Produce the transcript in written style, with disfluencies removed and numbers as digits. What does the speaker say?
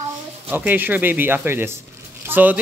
Okay, sure, baby, after this. So